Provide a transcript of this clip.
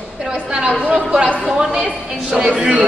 Pero están algunos corazones Some of you endurecidos.